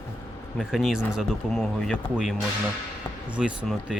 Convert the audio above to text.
Механізм, за допомогою якої можна висунути.